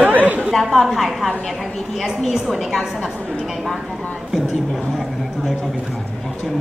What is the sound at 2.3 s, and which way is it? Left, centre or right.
Speech, centre.